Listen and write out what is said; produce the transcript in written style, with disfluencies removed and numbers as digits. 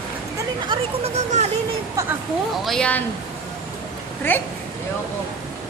Dali na, aray ko, nangangalay na yung paa ko. Okay yan. Trek? Ayoko.